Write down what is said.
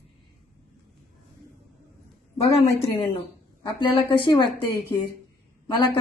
बघा मैत्रिणींनो, आपल्याला कशी वाटते ही खीर? मला.